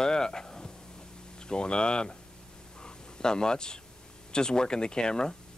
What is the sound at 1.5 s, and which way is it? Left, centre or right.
Speech, left.